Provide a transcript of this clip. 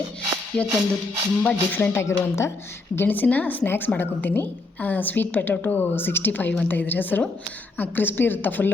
ಇವತ್ತೊಂದು ತುಂಬ ಡಿಫ್ರೆಂಟ್ ಆಗಿರುವಂಥ ಗೆಣಸಿನ ಸ್ನ್ಯಾಕ್ಸ್ ಮಾಡಕ್ಕುಂತೀನಿ. ಸ್ವೀಟ್ ಪೊಟ್ಯಾಟೊ 65 ಅಂತ ಇದ್ರ ಹೆಸರು. ಕ್ರಿಸ್ಪಿ ಇರುತ್ತೆ ಫುಲ್.